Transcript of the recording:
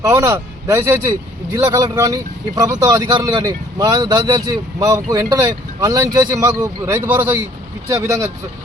కావున దయచేసి జిల్లా కలెక్టర్ కానీ ఈ ప్రభుత్వ అధికారులు కానీ మా దయచేసి మాకు వెంటనే ఆన్లైన్ చేసి మాకు రైతు భరోసా ఇచ్చే విధంగా.